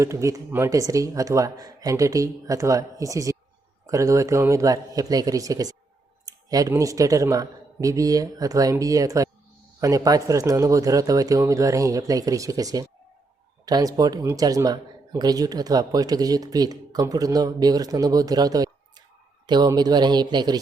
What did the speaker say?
With Montessori અથવા એનટીટી અથવા ECC કરેલું હોય તેવા ઉમેદવાર એપ્લાય કરી શકે છે. એડમિનિસ્ટ્રેટરમાં બીબીએ અથવા એમબીએ અથવા અને 5 વર્ષનો અનુભવ ધરાવતા હોય તેવા ઉમેદવાર અહીં એપ્લાય કરી શકે છે. ટ્રાન્સપોર્ટ ઇન્ચાર્જમાં ગ્રેજ્યુએટ અથવા post graduate with કમ્પ્યુટરનો 2 વર્ષનો અનુભવ ધરાવતા હોય તેવા ઉમેદવાર અહીં એપ્લાય કરી.